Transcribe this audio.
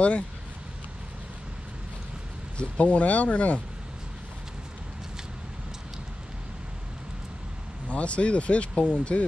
Buddy? Is it pulling out or no? I see the fish pulling too.